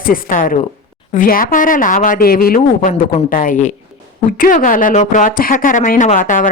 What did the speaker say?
దర్శిస్తారు. వ్యాపార లావాదేవీలు ఊపందుకుంటాయి. ఉద్యోగాలలో ప్రోత్సాహకరమైన వాతావరణం.